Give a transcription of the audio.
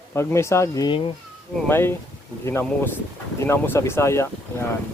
Pag may saging, may ginamos. Ginamos sa Bisaya. Yan.